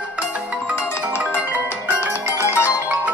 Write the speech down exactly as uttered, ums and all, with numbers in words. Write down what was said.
(no speech)